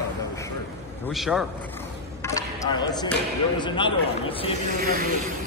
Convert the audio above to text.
It was sharp. All right, let's see. There was another one. Let's see if you remember this.